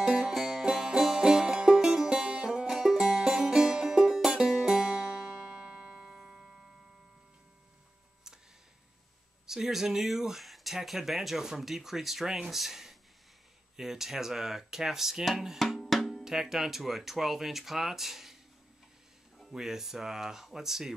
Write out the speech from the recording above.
So here's a new Tackhead banjo from Deep Creek Strings. It has a calf skin tacked onto a 12-inch pot with, let's see,